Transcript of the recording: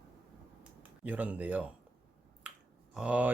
열었는데요.